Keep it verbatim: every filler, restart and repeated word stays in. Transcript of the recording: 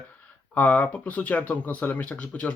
A po prostu chciałem tą konsolę mieć tak, żeby chociaż.